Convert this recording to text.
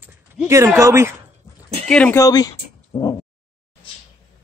Get him, Kobe. Get him, Kobe.